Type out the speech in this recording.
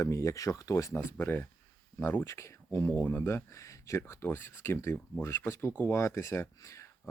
Якщо хтось нас бере на ручки, умовно, да? Чи хтось, з ким ти можеш поспілкуватися,